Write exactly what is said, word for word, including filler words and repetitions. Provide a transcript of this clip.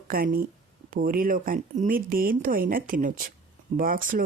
కానీ పూరీలో కానీ మీరు దేంతో అయినా తినొచ్చు. బాక్స్లో.